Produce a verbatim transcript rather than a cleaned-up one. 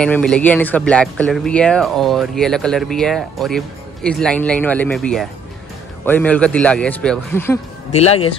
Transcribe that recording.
में मिलेगी। एंड इसका ब्लैक कलर भी है और ये वाला कलर भी है और ये इस लाइन लाइन वाले में भी है। और ये मेहुल का दिल आ गया इस पर, अब दिल आ गया इस।